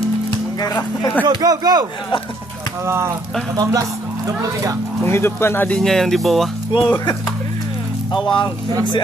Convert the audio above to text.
Menggairahkan. Go, go, go. Alah, 18.23. Menghidupkan adiknya yang di bawah. Wow. Awang. Si